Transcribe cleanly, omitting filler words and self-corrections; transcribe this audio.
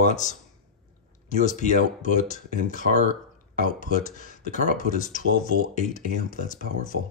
Watts, USB output and car output. The car output is 12 volt, 8 amp. That's powerful.